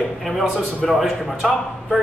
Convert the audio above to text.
And we also have some vanilla ice cream on top. Very